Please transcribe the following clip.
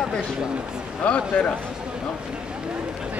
No teraz. No.